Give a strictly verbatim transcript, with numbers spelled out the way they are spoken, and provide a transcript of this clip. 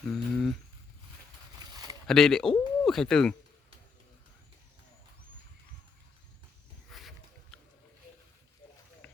อืม ฮะเดเดโอ้ไข่ตึง